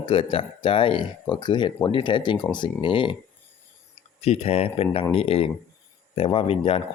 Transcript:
เกิดจากใจก็คือเหตุผลที่แท้จริงของสิ่งนี้ ที่แท้เป็นดังนี้เอง แต่ว่าวิญญาณ